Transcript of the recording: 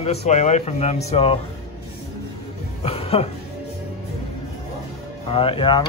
This way away from them, so. All right, yeah, I'm